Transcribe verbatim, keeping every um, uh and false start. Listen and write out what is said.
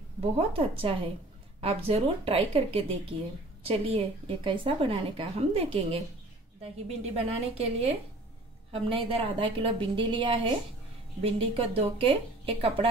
बहुत अच्छा है। आप ज़रूर ट्राई करके देखिए। चलिए ये कैसा बनाने का हम देखेंगे। दही भिंडी बनाने के लिए हमने इधर आधा किलो भिंडी लिया है। भिंडी को धो के एक कपड़ा।